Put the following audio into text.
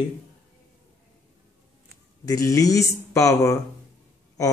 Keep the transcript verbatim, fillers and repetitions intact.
The least power.